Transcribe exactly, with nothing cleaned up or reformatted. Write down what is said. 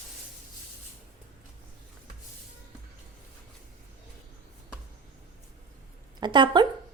आता आपण.